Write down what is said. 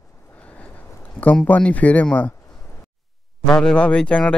Company ফেরেমা। বাপরে বাপ, এই চ্যাংড়াটা।